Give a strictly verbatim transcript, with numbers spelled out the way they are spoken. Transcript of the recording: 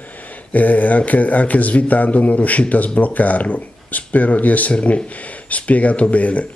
Eh, anche, anche svitando non riuscite a sbloccarlo. Spero di essermi spiegato bene.